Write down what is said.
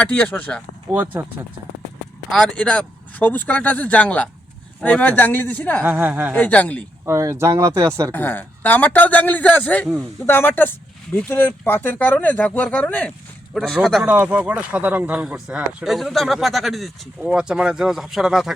কাটিয়া শসা। ও আচ্ছা আচ্ছা আচ্ছা। আর এটা সবুজ কালারটা আছে জাংলা, এইভাবে জাংলি দিছি না, হ্যাঁ হ্যাঁ হ্যাঁ এই জাংলি। ওই জাংলাতে আছে আর কি। হ্যাঁ, তা আমারটাও জাংলিতে আছে, কিন্তু আমারটা ভিতরের পাতের কারণে, ঝাকুয়ার কারণে ওটা সাদা রোদ্রটা অল্প করে সাদা রং ধারণ করছে। হ্যাঁ, সেটা এই জন্য তো আমরা পাতা কাটিয়ে দিচ্ছি। ও আচ্ছা, মানে যেন ঝাপসাটা না থাকে।